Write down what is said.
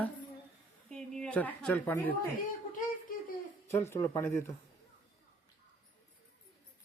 ते निळं. चल चल, पाणी देतो. कुठे की ते? चल, तुला पाणी देतो.